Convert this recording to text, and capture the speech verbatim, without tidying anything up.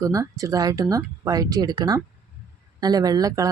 ഒന്ന് ചെറുതായിട്ടൊന്ന് വഴറ്റിയെടുക്കണം. നല്ല വെള്ള കളർ.